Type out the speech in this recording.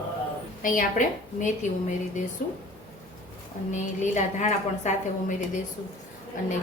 અહીંયા આપણે મેથી ઉમેરી દઈશું અને લીલા ધાણા પણ સાથે ઉમેરી દઈશું અને.